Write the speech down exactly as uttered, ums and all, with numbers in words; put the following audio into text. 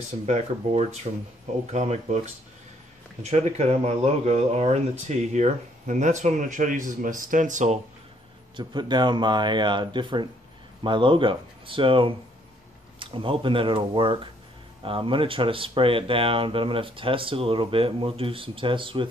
Some backer boards from old comic books and tried to cut out my logo, the R and the T here, and that's what I'm gonna try to use as my stencil to put down my uh, different my logo. So I'm hoping that it'll work. Uh, I'm gonna try to spray it down, but I'm gonna have to test it a little bit, and we'll do some tests with